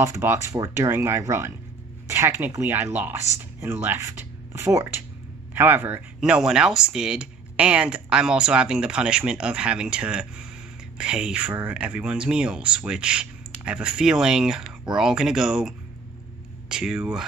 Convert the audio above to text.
Off the BoxFort during my run. Technically, I lost and left the fort. However, no one else did, and I'm also having the punishment of having to pay for everyone's meals, which I have a feeling we're all gonna go to